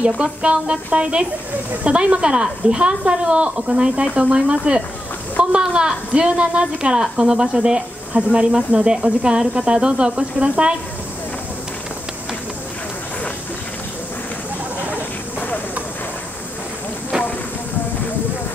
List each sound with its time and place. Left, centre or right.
0.0 s a woman's voice: right